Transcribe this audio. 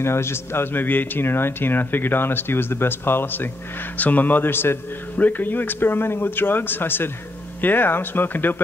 You know, I was maybe 18 or 19, and I figured honesty was the best policy. So my mother said, "Rick, are you experimenting with drugs?" I said, "Yeah, I'm smoking dope.